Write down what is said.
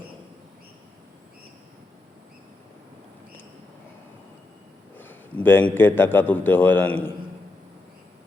ব্যাংকে টাকা তুলতে হয়রানি।